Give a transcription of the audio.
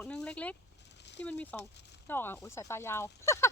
นึงเล็กๆ ที่มันมีสองดอกอ่ะโอ้ยสายตายาว